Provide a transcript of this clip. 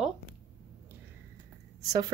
So for